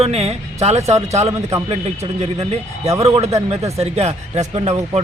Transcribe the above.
చాలాసార్లు చాలామంది కంప్లైంట్లు ఇచ్చడం జరిగిందండి. ఎవరు కూడా దాని మీద సరిగ్గా రెస్పాండ్ అవ్వకపోవడం.